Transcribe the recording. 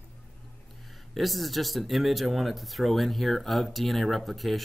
This is just an image I wanted to throw in here of DNA replication.